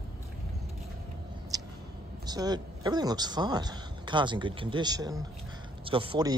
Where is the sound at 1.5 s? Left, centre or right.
Centre.